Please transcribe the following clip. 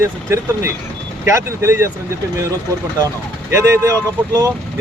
చరిత్రని, ఖ్యాతిని తెలియజేస్తారని చెప్పి మేము ఈరోజు కోరుకుంటా ఉన్నాం. ఏదైతే ఒకప్పట్లో